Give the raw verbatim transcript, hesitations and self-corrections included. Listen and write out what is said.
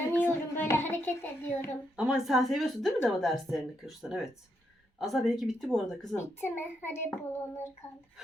Dönüyorum böyle, hareket ediyorum. Ama sen seviyorsun değil mi dama derslerini Kürşat? Evet. Azra, benimki bitti bu arada kızım. Bitti mi? Hadi balonları kaldı.